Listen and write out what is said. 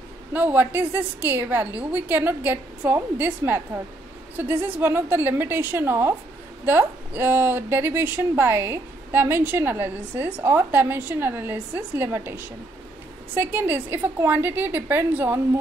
Now what is this K value? We cannot get from this method. So this is one of the limitation of the derivation by dimension analysis or dimension analysis limitation. Second is, if a quantity depends on